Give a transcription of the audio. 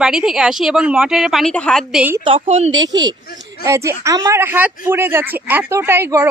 বাড়ি থেকে আসি এবং মোটরের পানিতে হাত দেই, তখন দেখি যে আমার হাত পুড়ে যাচ্ছে, এতটাই গরম।